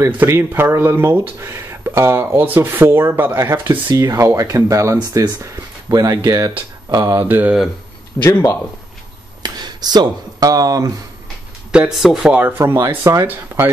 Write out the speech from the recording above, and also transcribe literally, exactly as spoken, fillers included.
Three in parallel mode, uh, also four, but I have to see how I can balance this when I get uh, the gimbal. So um, that's so far from my side. I